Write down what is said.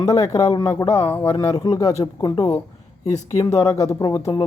వందల ఎకరాలున్నా కూడా వారిని అర్హులుగా చెప్పుకుంటూ ఈ స్కీమ్ ద్వారా గత ప్రభుత్వంలో.